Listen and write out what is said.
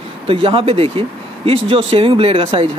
तो यहाँ पे देखिए इस जो शेविंग ब्लेड का साइज।